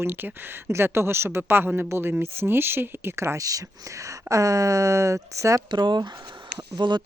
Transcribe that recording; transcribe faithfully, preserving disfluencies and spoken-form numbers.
Для того, щоб пагони були міцніші і краще. Це про волотанку.